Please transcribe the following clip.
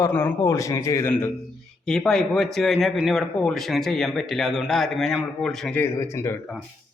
കോർണറും polishing ചെയ്തിട്ടുണ്ട്. ഈ pipe വെച്ച് കഴിഞ്ഞാൽ പിന്നെ ഇവിടെ പോളിഷിങ് ചെയ്യാൻ പറ്റില്ല. അതുകൊണ്ട് ആദ്യമേ നമ്മൾ പോളിഷിങ് ചെയ്ത് വെച്ചിട്ടുണ്ട് കേട്ടോ.